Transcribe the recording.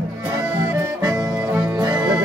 (no speech)